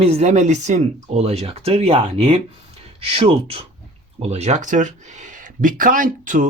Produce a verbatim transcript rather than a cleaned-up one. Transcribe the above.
Temizlemelisin olacaktır. Yani should olacaktır. Be kind to.